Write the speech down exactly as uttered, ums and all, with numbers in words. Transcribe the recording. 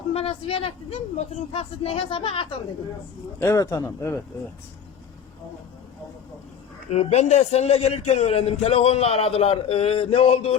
Parası vererek dedim, motorun taksitine hesaba atın dedim. Evet hanım, evet, evet. Ee, Ben de seninle gelirken öğrendim. Telefonla aradılar. Ee, ne olduğunu.